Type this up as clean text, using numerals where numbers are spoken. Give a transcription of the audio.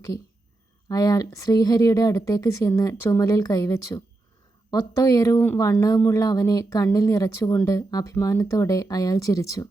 അയാൾ ശ്രീഹരിയുടെ അടുത്തേക്ക് ചെന്ന് ചുമലിൽ കൈവച്ചു. ഒത്ത ഉയരവും വണ്ണവുമുള്ള അവനെ കണ്ണിൽ നിറച്ചുകൊണ്ട് അഭിമാനത്തോടെ അയാൾ ചിരിച്ചു.